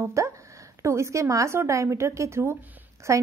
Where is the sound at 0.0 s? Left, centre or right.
Right.